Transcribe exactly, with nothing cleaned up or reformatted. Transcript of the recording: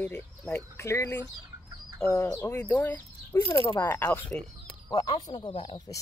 Like, clearly, uh, what we doing? We finna go buy an outfit. Well, I'm finna go buy an outfit.